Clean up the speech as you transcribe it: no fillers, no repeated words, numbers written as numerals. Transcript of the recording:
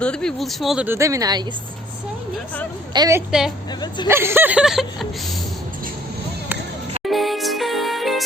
Da bir buluşma olurdu, değil mi Nergis? Evet de. Evet.